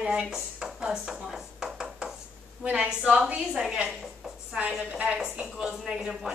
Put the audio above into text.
X plus 1. When I solve these, I get sine of x equals negative 1.